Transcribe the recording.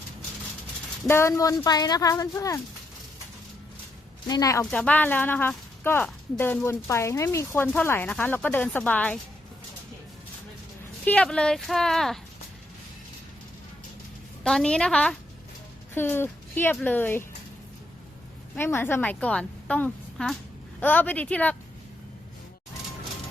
เดินวนไปนะคะเพื่อนๆในๆออกจากบ้านแล้วนะคะ ก็เดินวนไปไม่มีคนเท่าไหร่นะคะ เราก็เดินสบาย เพียบเลยค่ะ ตอนนี้นะคะ คือเพียบเลย ไม่เหมือนสมัยก่อนต้องฮะ เออเอาไปดิที่รัก